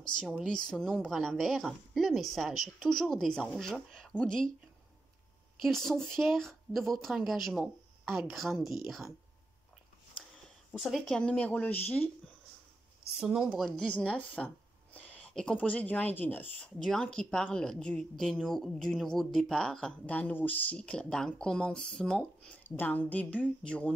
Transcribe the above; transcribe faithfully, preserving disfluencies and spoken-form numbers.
Si on lit ce nombre à l'envers, le message, toujours des anges, vous dit qu'ils sont fiers de votre engagement à grandir. Vous savez qu'en numérologie, ce nombre dix-neuf est composé du un et du neuf. Du un qui parle du, des no, du nouveau départ, d'un nouveau cycle, d'un commencement, d'un début du